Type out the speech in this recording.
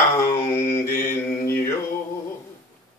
In your.